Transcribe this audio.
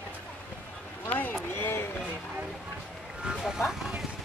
Muy bien. ¿Tu papá?